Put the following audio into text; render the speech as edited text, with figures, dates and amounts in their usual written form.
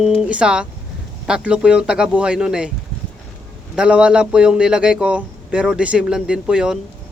Isa, tatlo po yung tagabuhay nun eh. Dalawa lang po yung nilagay ko, pero the same lang din po yon.